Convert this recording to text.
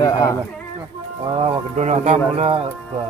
ပှၤကဒိးန့ၢ်တၢ်မူလၢ ပ